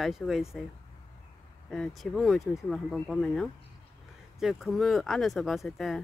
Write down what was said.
알 수가 있어요. 예, 지붕을 중심으로 한번 보면요. 이제 건물 안에서 봤을 때.